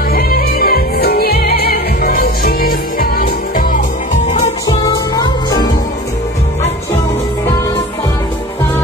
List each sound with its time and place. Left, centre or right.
0.1 s music: left
4.3 s music: centre